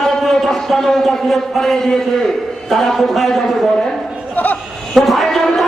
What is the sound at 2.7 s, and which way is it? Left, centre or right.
Speech, centre.